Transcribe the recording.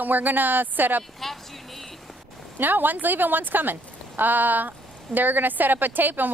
We're gonna set up. Cops you need? No, one's leaving, one's coming. They're gonna set up a tape and.